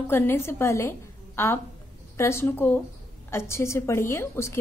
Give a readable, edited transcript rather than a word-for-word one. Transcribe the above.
करने से पहले आप प्रश्न को अच्छे से पढ़िए, उसके।